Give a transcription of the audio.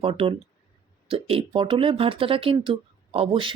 পটল। তো এই পটলের ভর্তাটা কিন্তু অবশ্যই।